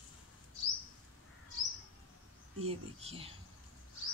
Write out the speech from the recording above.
ये देखिए।